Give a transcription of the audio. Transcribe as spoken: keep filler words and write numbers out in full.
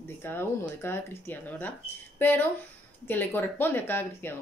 De cada uno, de cada cristiano, ¿verdad? Pero que le corresponde a cada cristiano.